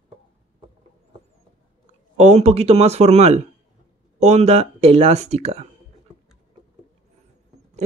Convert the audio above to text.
O un poquito más formal, onda elástica.